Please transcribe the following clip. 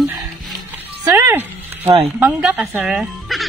Sir, Hi. Bangga ka, sir.